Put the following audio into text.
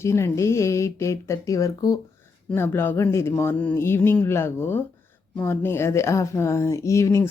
అండి 8, 8:30 వరకు నా బ్లాగ్ అండి ఇది. Morning evening blog, morning అదే ఈవినింగ్.